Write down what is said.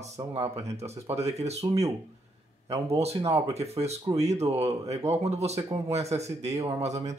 Lá pra gente. Vocês podem ver que ele sumiu. É um bom sinal, porque foi excluído. É igual quando você compra um SSD, um armazenamento.